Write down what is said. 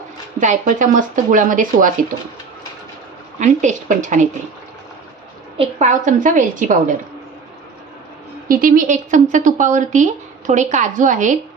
जायफळचा मस्त गुळामध्ये सुवास येतो आणि टेस्ट पण छान येते. एक पाव चमचा वेलची पावडर. इथे मी 1 चमचा तुपावरती थोडे काजू आहेत.